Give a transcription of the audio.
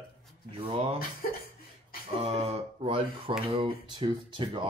Draw. Ride Chrono Tooth Tigar.